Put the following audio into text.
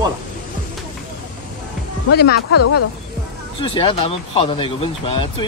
过了。我的妈，快走快走！之前咱们泡的那个温泉最。